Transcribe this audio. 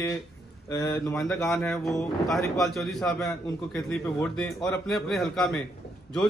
नुमाइंदागान हैं वो ताहिर इकबाल चौधरी साहब हैं, उनको केतली पे वोट दें और अपने अपने हल्का में जो।